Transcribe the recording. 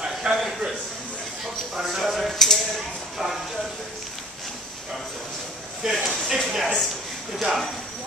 All right, Kevin and Chris. Good. Thank you guys. Good job.